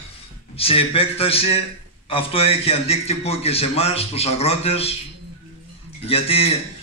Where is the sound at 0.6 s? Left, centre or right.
Centre.